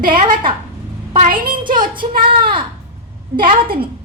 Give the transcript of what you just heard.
దేవత, పైనుంచి వచ్చిన దేవతని.